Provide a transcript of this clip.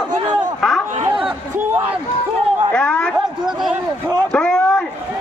হ্যাঁ? 1, 2।